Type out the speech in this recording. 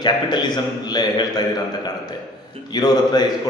Capitalism ಹೇಳ್ತಾ ಇದ್ದೀರಾ ಅಂತ ಕಾಣುತ್ತೆ. ಇರೋರ ಹತ್ರ ಇಸ್ಕೊಂಡು.